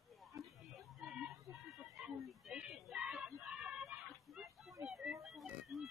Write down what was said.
And if you look at not just as a scoring goal, but if you look scoring 4 goals.